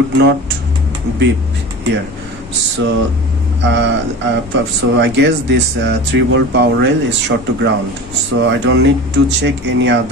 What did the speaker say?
Not beep here. So I guess this 3 volt power rail is short to ground, so I don't need to check any other.